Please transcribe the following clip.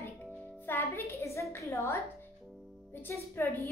Fabric is a cloth which is produced.